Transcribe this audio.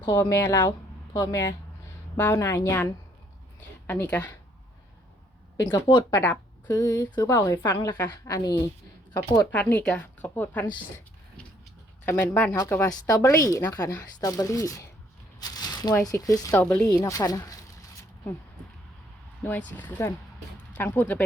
พ่อแม่เราพ่อแม่ บ่าวนายาน อันนี้ก็ เป็นข้าวโพดประดับคือเบ้าให้ฟังละค่ะ อันนี้ข้าวโพดพันธุ์นี่ก็ข้าวโพดพันธุ์ ค่ะแม่นบ้านเขาก็ว่าสตรอเบอรี่เนาะค่ะนะสตรอเบอรี่ หน่วยสิคือสตรอเบอรี่เนาะค่ะเนาะ หน่วยสิคือกัน ทางพูดก็เป็น